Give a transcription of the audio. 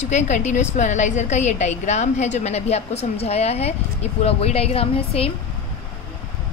चुके हैं। Continuous flow analyser का ये डायग्राम है जो मैंने अभी आपको समझाया है, ये पूरा वही डायग्राम है सेम।